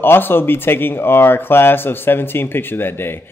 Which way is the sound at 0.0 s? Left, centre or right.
Left.